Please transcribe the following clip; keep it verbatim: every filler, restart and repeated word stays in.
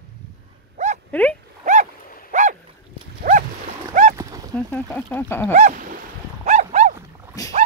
Ready?